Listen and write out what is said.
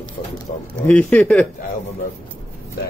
Fucking bump. Yeah. I hope I broke.